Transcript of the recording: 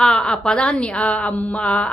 ఆ పదాన్ని.